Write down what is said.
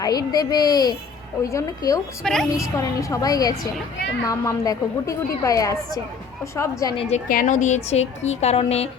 Light দেবে, ওই জন্য কেউ স্কুল মিস করেনি, সবাই গেছে। তো মাম্মাম দেখো গুটি গুটি পায়ে আসছে, ও সব জানে যে কেন দিয়েছে, কী কারণে।